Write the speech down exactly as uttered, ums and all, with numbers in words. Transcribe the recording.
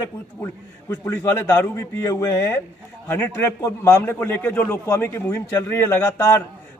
कुछ कुछ पुलिस वाले दारू भी पिए हुए हैं। हनी ट्रैप को मामले को लेकर जो लोकस्वामी की मुहिम चल रही है लगातार।